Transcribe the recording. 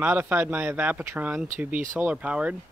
Modified my Evapotron to be solar powered.